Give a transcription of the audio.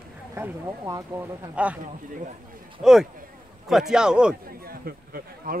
看什么挖沟都看不到。哎，快加哦！好。